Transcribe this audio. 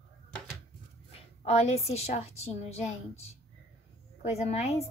Olha esse shortinho, gente. Coisa mais